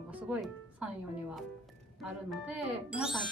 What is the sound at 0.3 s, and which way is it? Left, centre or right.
Speech, centre.